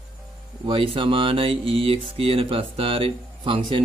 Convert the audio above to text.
Y සමානයි ex කියන ප්‍රස්තාරේ function.